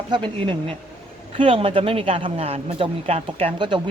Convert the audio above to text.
ถ้าเป็น E1 เนี่ย เครื่องมันจะไม่มีการทำงาน มันจะมีการโปรแกรมก็จะ